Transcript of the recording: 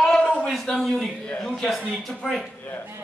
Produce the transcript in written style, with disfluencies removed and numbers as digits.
All the wisdom you need. You just need to pray.